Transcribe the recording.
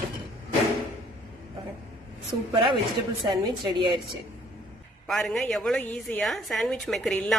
சூப்பரா vegetable sandwich ready ஆயிருச்சு. பாருங்க எவ்வளவு ஈஸியா சாண்ட்விச் மேக்கர் இல்லாம.